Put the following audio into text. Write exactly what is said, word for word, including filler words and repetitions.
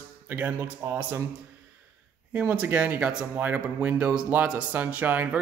Again, looks awesome. And once again, you got some wide open windows, lots of sunshine. Very